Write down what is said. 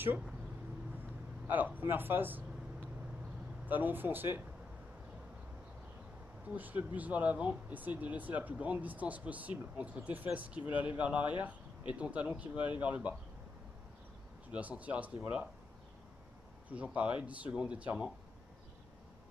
Alors, première phase, talon foncé, pousse le buste vers l'avant, essaye de laisser la plus grande distance possible entre tes fesses qui veulent aller vers l'arrière et ton talon qui veut aller vers le bas. Tu dois sentir à ce niveau-là. Toujours pareil, 10 secondes d'étirement.